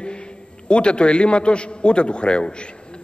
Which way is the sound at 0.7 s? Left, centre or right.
Left.